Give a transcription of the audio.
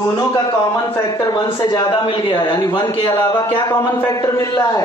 दोनों का common factor 1 से ज्यादा मिल गया, यानी 1 के अलावा क्या कॉमन फैक्टर मिल रहा है?